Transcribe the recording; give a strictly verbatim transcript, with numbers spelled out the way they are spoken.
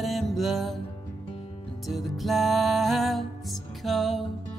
In blood until the clouds cold.